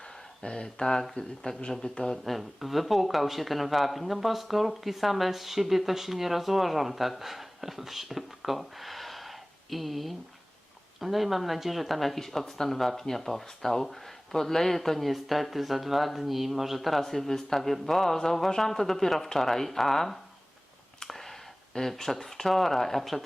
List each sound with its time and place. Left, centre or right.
0.4 s speech: left
2.2 s speech: centre
21.0 s a sound: centre
21.8 s speech: centre